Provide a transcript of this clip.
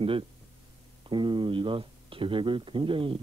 근데 동률이가 계획을 굉장히.